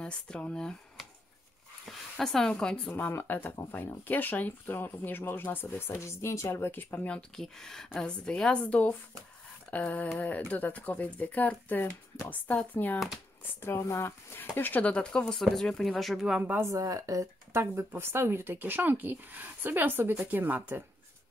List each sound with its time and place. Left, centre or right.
0.0 s speech: left
1.9 s a woman's voice: centre
2.9 s speech: left
5.8 s a woman's voice: left
6.6 s speech: left
7.1 s a woman's voice: centre
9.7 s a sound: left
10.1 s speech: left
13.4 s a woman's voice: left; by 16.3 s centre
16.5 s speech: right
17.6 s speech: right